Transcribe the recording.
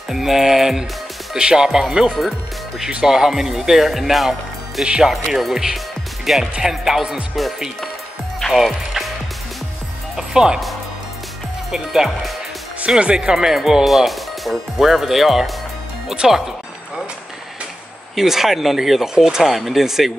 And then the shop out in Milford, which you saw how many was there. And now this shop here, which again, 10,000 square feet of fun. Put it that way. As soon as they come in, we'll, or wherever they are, we'll talk to them. He was hiding under here the whole time and didn't say